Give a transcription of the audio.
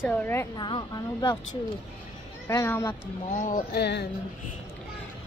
So right now I'm at the mall and